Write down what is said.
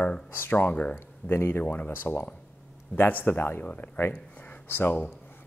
Stronger than either one of us alone. That's the value of it, right? So.